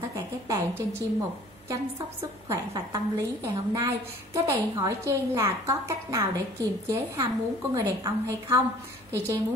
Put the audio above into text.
Tất cả các bạn trên chuyên mục chăm sóc sức khỏe và tâm lý ngày hôm nay. Các bạn hỏi Trang là có cách nào để kiềm chế ham muốn của người đàn ông hay không? Thì Trang muốn